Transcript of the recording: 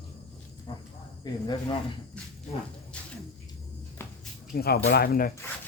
อ่ะอิ่มเลยพี่น้อง กินข้าวบ่หลายปานใด